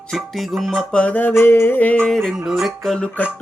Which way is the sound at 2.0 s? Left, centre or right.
Centre.